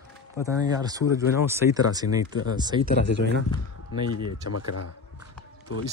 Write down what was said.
पता नहीं यार सूरज जो है ना वो सही तरह से जो है ना नहीं ये चमक रहा। तो इस।